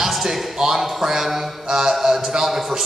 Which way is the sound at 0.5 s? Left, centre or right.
Right.